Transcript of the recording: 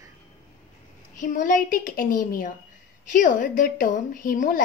Hemolytic anemia. Here the term